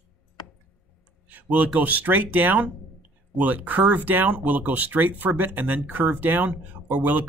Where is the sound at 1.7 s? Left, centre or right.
Right.